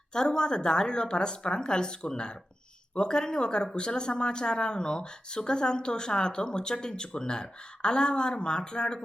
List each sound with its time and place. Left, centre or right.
0.1 s speech: centre